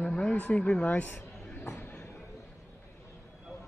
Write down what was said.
Amazingly nice.